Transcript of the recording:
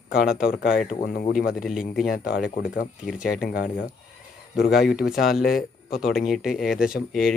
കാണാത്തവർക്കായിട്ട് ഒന്നും കൂടി അതിന്റെ ലിങ്ക് ഞാൻ താഴെ കൊടുക്കാം, തീർച്ചയായിട്ടും കാണുക. ദുർഗ യൂട്യൂബ് ചാനൽ ഇപ്പോൾ തുടങ്ങിയിട്ട് ഏകദേശം 7